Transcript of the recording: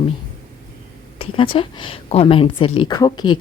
ঠিক আছে, কমেন্টসে লিখো কে।